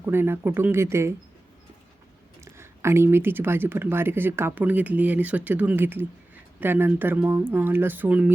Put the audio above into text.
आहे ना कुटून घेते आणि मेथीची भाजी पण बारीक अशी कापून घेतली आणि स्वच्छ धुवून घेतली. त्यानंतर मग लसूण.